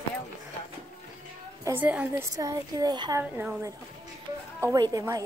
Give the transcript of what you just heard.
Is it on this side? Do they have it? No, they don't. Oh wait, they might.